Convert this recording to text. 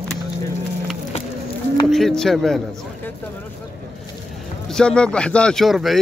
كاين الثمن زعما ب 11 و40.